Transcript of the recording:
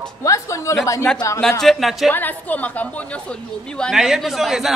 Wana sikoyo olingi oloba nini par là? Wana sikoyo makambo nyonso olobi wana. Nayebi soki eza.